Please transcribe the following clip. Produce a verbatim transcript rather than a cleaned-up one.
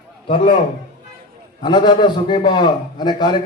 త్వరలో అన్నదాత సుఖీభవ అనే కార్యక్రమం.